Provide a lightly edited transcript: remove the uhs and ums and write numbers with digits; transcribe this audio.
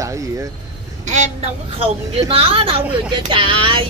Cái gì á? Em đâu có khùng như nó đâu rồi trời trời.